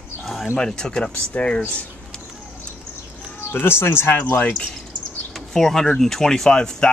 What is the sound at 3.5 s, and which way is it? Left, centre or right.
Speech, left.